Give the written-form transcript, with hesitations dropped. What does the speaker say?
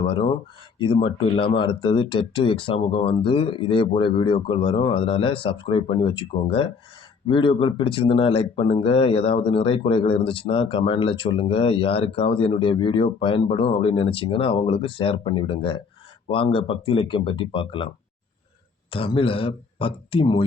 வரும். இது மட்டும் இல்லாமல் அடுத்தது டெட்டு எக்ஸாமுக்கும் வந்து இதே போல் வீடியோக்கள் வரும். அதனால் சப்ஸ்கிரைப் பண்ணி வச்சுக்கோங்க. வீடியோக்கள் பிடிச்சிருந்துன்னா லைக் பண்ணுங்கள். ஏதாவது நிறை குறைகள் இருந்துச்சுன்னா கமெண்டில் சொல்லுங்கள். யாருக்காவது என்னுடைய வீடியோ பயன்படும் அப்படின்னு நினச்சிங்கன்னா அவங்களுக்கு ஷேர் பண்ணிவிடுங்க. வாங்க பக்தி இலக்கியம் பற்றி பார்க்கலாம். தமிழை பக்தி மொழி.